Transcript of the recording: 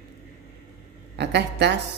Acá estás.